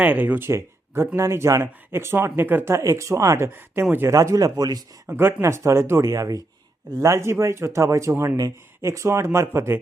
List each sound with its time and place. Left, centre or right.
0.0 s speech: centre
4.1 s speech: right
5.0 s speech: right
8.1 s speech: right
8.4 s speech: right